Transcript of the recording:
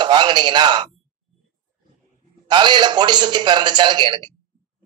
வாங்குனீங்கன்னா தலையில கொடி சுத்தி பிறந்துச்சான்னு கேளுங்க.